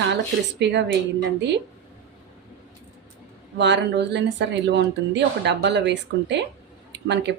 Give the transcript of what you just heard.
చాలా క్రిస్పీగా వేగిందండి. వారం రోజులైనా సరే నిల్వ ఉంటుంది. ఒక డబ్బాలో వేసుకుంటే మనకి.